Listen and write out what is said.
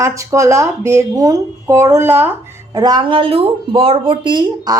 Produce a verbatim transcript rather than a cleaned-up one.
কাঁচকলা, বেগুন, করলা, রাঙালু, বরবটি।